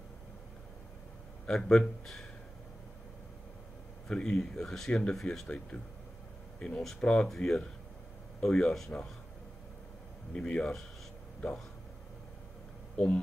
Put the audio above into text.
Ek bid vir u 'n geseënde feestyd toe en ons praat weer Oujaarsnag, Nuwejaarsdag om.